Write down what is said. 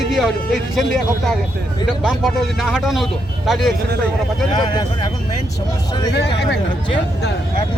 দিয়ে হলো এই রিসেন্টলি এক সপ্তাহ আগে এটা বাম পাটা যদি না হাঁটানো হতো তাহলে অ্যাক্সিডেন্টটা আমরা বাঁচাতে পারতাম। এখন মেইন সমস্যা হচ্ছে।